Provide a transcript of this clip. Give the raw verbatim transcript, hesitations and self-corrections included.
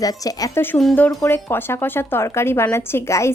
যাচ্ছে। এত সুন্দর করে কষা কষা তরকারি বানাচ্ছি গাইস।